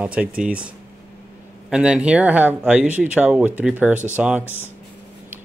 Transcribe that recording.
I'll take these. And then here I usually travel with 3 pairs of socks.